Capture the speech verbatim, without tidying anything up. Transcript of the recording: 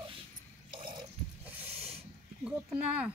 Gopna.